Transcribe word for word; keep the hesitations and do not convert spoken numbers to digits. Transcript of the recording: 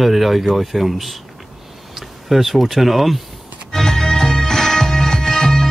Downloaded O V I Films. First of all, turn it on.